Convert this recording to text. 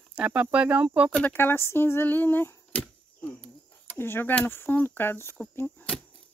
Dá pra pegar um pouco daquela cinza ali, né? Uhum. E jogar no fundo por causa dos cupim.